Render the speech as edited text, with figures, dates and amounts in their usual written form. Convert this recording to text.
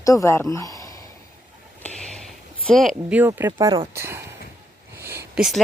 Фітоверм. Це біопрепарат. Після